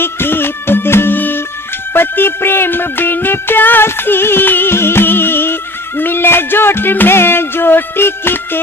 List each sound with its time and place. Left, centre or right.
0.0 s music: left